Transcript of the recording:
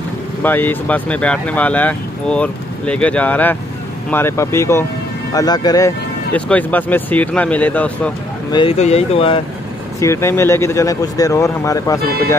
भाई इस बस में बैठने वाला है और लेके जा रहा है हमारे पपी को। अल्लाह करे इसको इस बस में सीट ना मिले दोस्तों, मेरी तो यही दुआ है, सीट नहीं मिलेगी तो चलें कुछ देर और हमारे पास रुक जाए।